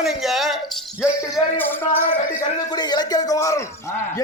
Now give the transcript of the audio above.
8 பேரையும் ஒன்றாக கட்டி கருதக்கூடிய இலக்கிய குமாரன்.